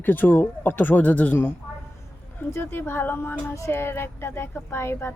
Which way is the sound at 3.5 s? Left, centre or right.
Left.